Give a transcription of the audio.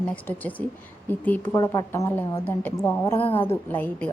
Next వచ్చేసి ఈ తీపి కూడా పట్టడం వల్ల ఏమవుతుందంటే ఓవర్గా కాదు, లైట్గా.